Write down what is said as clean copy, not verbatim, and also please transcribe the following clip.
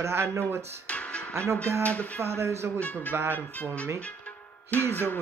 I know God the Father is always providing for me. He's always.